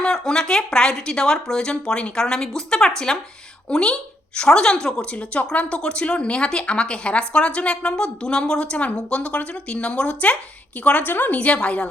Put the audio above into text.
আমার ওনাকে প্রায়োরিটি দেওয়ার প্রয়োজন পড়েনি, কারণ আমি বুঝতে পারছিলাম উনি ষড়যন্ত্র করছিল, চক্রান্ত করছিল নেহাতি আমাকে হ্যারাস করার জন্য 1 নম্বর, 2 নম্বর হচ্ছে আমার মুখ বন্ধ করার জন্য, 3 নম্বর হচ্ছে কি করার জন্য, নিজে ভাইরাল।